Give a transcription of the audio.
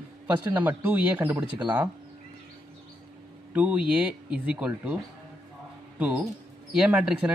First நம்ம 2A கண்டுபிடிச்சிக்கலாம். 2A is equal to 2 A matrix என்ன?